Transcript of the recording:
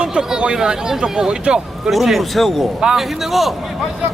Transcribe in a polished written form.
오른쪽 보고 일어나. 오른쪽 보고 이쪽. 그렇지. 오른 무릎 세우고. 빵. 힘내고.